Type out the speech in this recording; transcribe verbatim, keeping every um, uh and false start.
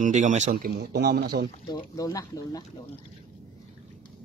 Hindi gamay son kimo. Tunga mo na son. Do, dol na, dol na, dol na.